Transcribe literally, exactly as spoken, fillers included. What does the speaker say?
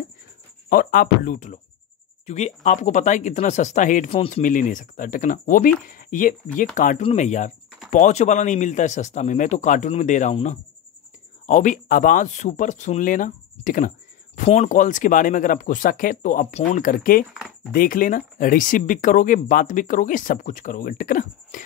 और आप लूट लो, क्योंकि आपको पता है कि इतना सस्ता हेडफोन्स मिल ही नहीं सकता, ठीक है ना। वो भी ये ये कार्टून में यार, पाउच वाला नहीं मिलता है सस्ता में, मैं तो कार्टून में दे रहा हूँ ना। और भी आवाज़ सुपर सुन लेना, ठीक है ना। फ़ोन कॉल्स के बारे में अगर आपको शक है तो आप फ़ोन करके देख लेना, रिसीव भी करोगे, बात भी करोगे, सब कुछ करोगे, ठीक है ना।